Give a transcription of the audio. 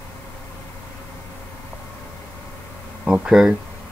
Okay.